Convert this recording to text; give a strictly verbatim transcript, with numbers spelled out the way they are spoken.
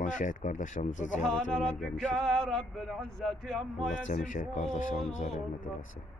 Şəhid qardaşlarımızı ziyarət etməyə gəlmişik. Allah cəmi şəhid qardaşlarımıza rəhmət eləsin.